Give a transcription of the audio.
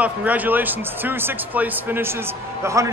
Congratulations, 2 sixth place finishes, the 100.